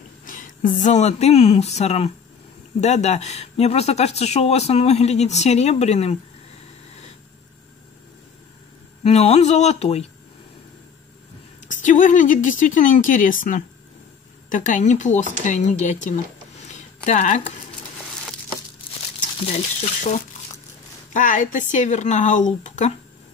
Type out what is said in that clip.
С золотым мусором. Да-да. Мне просто кажется, что у вас он выглядит серебряным. Но он золотой. Кстати, выглядит действительно интересно. Такая не плоская нудятина. Так. Дальше что? А, это северная голубка.